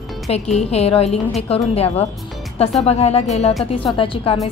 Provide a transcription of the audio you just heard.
पैकी hair oiling हे करून द्यावं. तसं बघायला गेलं तर ती स्वतःची कामे.